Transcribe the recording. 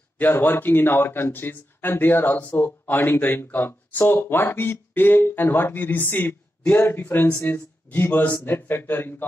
They are working in our countries and they are also earning the income. So what we pay and what we receive, their differences give us net factor income.